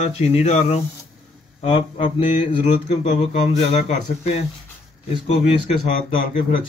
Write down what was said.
चीनी डाल रहा हूँ, आप अपनी ज़रूरत के मुताबिक कम ज़्यादा कर सकते हैं। इसको भी इसके साथ डाल के फिर।